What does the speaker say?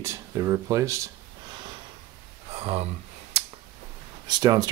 They were replaced. This downstairs.